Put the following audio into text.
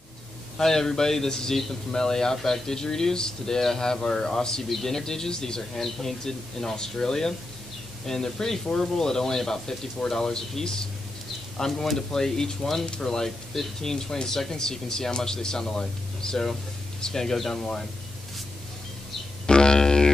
Hi everybody, this is Ethan from LA Outback Didgeridoos. Today I have our Aussie Beginner Didges. These are hand-painted in Australia, and they're pretty affordable at only about $54 a piece. I'm going to play each one for like 15-20 seconds so you can see how much they sound alike. So, it's going to go down the line.